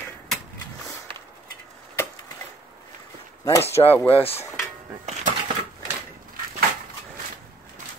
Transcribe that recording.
Nice job, Wes.